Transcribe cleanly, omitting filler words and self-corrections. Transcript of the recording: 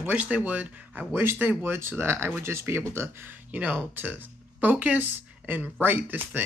Wish they would. I wish they would so that I would just be able to, you know, to focus and write this thing.